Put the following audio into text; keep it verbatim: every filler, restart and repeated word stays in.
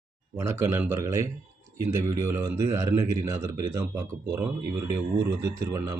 வணக்கம் நண்பர்களே, இந்த வீடியோவில் வந்து அருணகிரிநாதர் பற்றி தான் பார்க்க போகிறோம். இவருடைய ஊர் வந்து திருவண்ணாமலை.